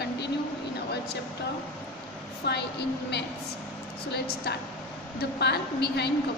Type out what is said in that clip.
Continue in our chapter 5 in maths. So let's start. The park behind.